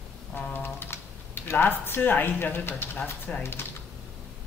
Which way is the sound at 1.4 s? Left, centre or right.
Left.